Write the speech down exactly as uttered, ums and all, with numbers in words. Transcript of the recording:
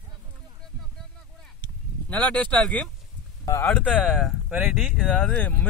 நல்லா டேஸ்டா இருக்கு. அடுத்த வெரைட்டி அதாவது.